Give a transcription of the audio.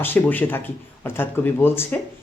পাশে বসে থাকি। অর্থাৎ কবি বলছে,